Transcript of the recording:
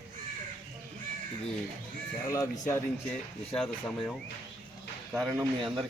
ఇది చాలా విషాదించే విషాద సమయం. కారణం మీ అందరికీ.